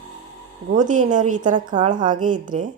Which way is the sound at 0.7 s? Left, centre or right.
Right.